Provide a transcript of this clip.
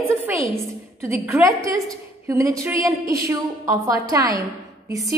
Lays a face to the greatest humanitarian issue of our time, the